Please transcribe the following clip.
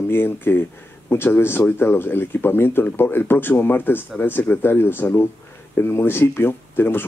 También que muchas veces ahorita el equipamiento, el próximo martes estará el secretario de Salud en el municipio, tenemos.